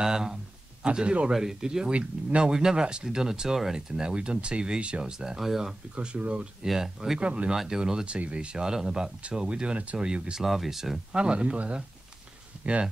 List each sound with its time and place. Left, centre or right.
0.0 s speech: centre
1.9 s speech: right
5.2 s speech: centre
5.9 s speech: right
6.6 s speech: centre
7.2 s speech: right
7.5 s speech: centre
10.4 s speech: centre
11.1 s speech: right